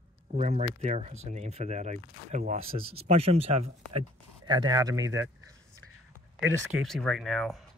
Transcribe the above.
Rim right there has a name for that. I lost this. Mushrooms have an anatomy that it escapes me right now.